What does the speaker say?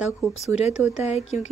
खूबसूरत होता है, क्योंकि।